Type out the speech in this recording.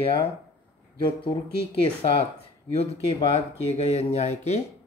गया, जो तुर्की के साथ युद्ध के बाद किए गए अन्याय के।